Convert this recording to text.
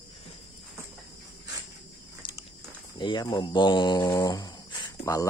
Ini ya, mumpung malam.